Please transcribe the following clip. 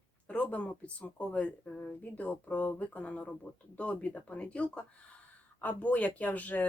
Робимо підсумкове відео про виконану роботу до обіда понеділка. Або, як я вже